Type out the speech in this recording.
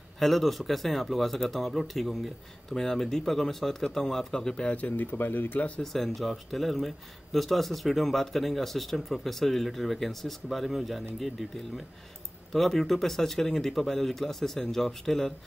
Hello दोस्तों, कैसे हैं आप लोग? आशा करता हूं आप लोग ठीक होंगे। तो मेरा नाम है दीपक और मैं स्वागत करता हूं आपका आपके प्यारे channel Deepak biology classes and job tailor में। दोस्तों आज इस वीडियो में बात करेंगे assistant professor related vacancies के बारे में और जानेंगे डिटेल में। तो आप यूट्यूब पर सर्च करेंगे Deepak biology classes and job tailor।